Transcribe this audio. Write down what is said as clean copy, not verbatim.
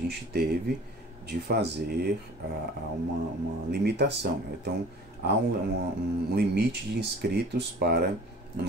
Gente teve de fazer uma limitação. Então, há um limite de inscritos para o